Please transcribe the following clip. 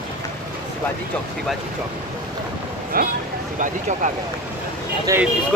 शिवाजी चौक, शिवाजी चौक, हाँ? शिवाजी चौक आ गया। अच्छा, इसको।